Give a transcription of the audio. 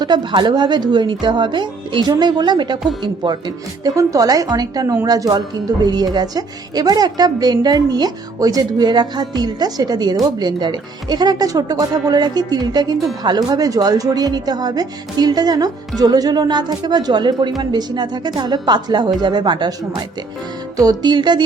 ভালোভাবে ধুয়ে নিতে হবে, এই জন্যই বললাম এটা খুব ইম্পর্টেন্ট। দেখুন তলায় অনেকটা নোংরা জল কিন্তু বেরিয়ে গেছে। এবারে একটা ব্লেন্ডার নিয়ে ওই যে ধুয়ে রাখা তিলটা সেটা দিয়ে দেবো ব্লেন্ডারে। এখানে একটা ছোট্ট কথা বলে রাখি, তিলটা কিন্তু ভালোভাবে জল ঝরিয়ে নিতে হবে। তিলটা যেন জলো জলো না থাকে বা জলের পরিমাণ বেশি না থাকে, তাহলে পাতলা হয়ে যাবে বাটার সময়তে। তো তিলটা দিয়ে